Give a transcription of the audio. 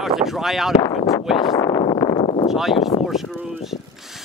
To dry out, it could twist. So I use 4 screws.